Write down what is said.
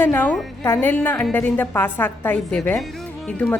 ನಾವು ಟನೆಲ್ನ ಅಂಡರಿಂದ ಪಾಸ್ ಆಗ್ತಾ ಇದ್ದೇವೆ. ಇದು.